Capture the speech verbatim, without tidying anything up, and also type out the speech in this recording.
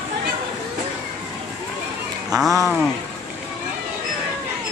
Ah.